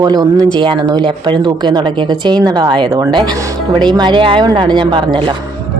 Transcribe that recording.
പോലെ ഒന്നും ചെയ്യാനൊന്നുമില്ല. എപ്പോഴും തൂക്കുകയും തുടക്കുകയൊക്കെ ചെയ്യുന്നിടമായതുകൊണ്ട് ഇവിടെ ഈ മഴയായതുകൊണ്ടാണ് ഞാൻ പറഞ്ഞല്ലോ.